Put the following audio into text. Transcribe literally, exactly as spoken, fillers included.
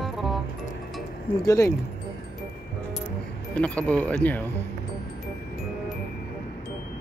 Ang galing. Yan ang kabuuan niya, oh.